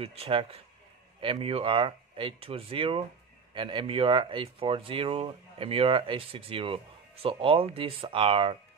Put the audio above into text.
To check MUR 820 and MUR 840, MUR 860. So all these are